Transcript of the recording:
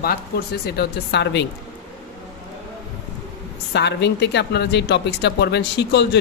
বাদ পড়ছে সেটা হচ্ছে সার্ভিং। সার্ভিং থেকে আপনারা যেই টপিক্সটা পড়বেন শিকল।